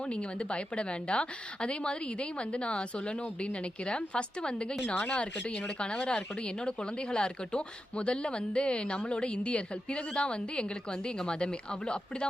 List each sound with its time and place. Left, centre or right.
0.1 s speech: left
5.8 s speech: left